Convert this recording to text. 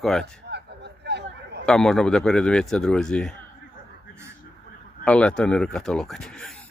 Там можна буде передивитися, друзі. Але то не рука, то локоть.